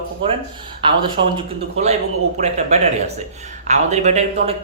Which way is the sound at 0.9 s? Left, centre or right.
Centre.